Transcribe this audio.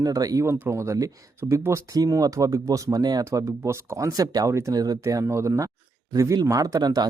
ಈ ಒಂದು ಪ್ರೋಮೋದಲ್ಲಿ so big boss theme ಅಥವಾ ಬಿಗ್ ಬಾಸ್ ಮನೆ ಅಥವಾ big boss concept ಯಾವ ರೀತಿಯಲ್ಲಿ ಇರುತ್ತೆ ಅನ್ನೋದನ್ನು ರಿವೀಲ್ ಮಾಡ್ತಾರೆ ಅಂತ.